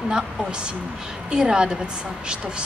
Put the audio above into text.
На осень и радоваться, что все.